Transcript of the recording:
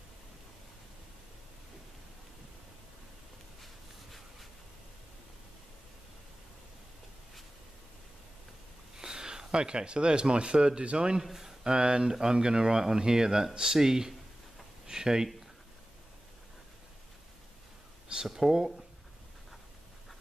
Okay, so there's my third design, and I'm going to write on here that C shape support.